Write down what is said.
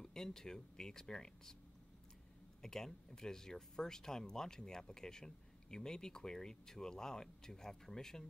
Into the experience. Again, if it is your first time launching the application, you may be queried to allow it to have permission.